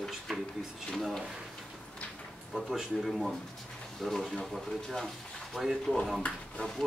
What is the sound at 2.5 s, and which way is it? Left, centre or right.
Speech, centre.